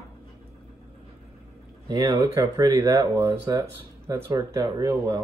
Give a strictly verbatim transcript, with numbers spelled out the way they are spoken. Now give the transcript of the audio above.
Yeah, look how pretty that was. That's, that's worked out real well.